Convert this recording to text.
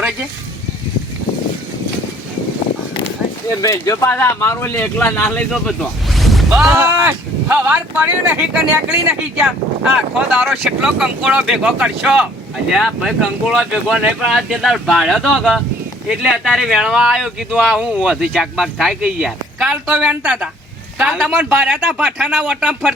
છે. એ મેલજો પાછા, મારો લે એકલા ના લઈ દો બધો. બસ, હવાર પડ્યું નહીં કે નીકળી નહીં ક્યાં. આખો દારો કેટલો કંકોડો ભેગો કરશો? અલ્યા ભાઈ, કંકોળો ભેગો નહીં, પણ આ તે તાર ભાડ્યો તો કે એટલે અત્યારે વેણવા આવ્યો. કીધું આ હું વધુ શાક બાક થાય કઈ યાર. કાલ તો વેણતા હતા, કાલ તમને ભાર્યા હતા ભાઠાના ઓટામાં.